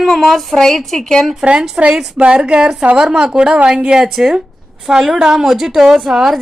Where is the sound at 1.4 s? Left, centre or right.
Right; by 6.4 s centre.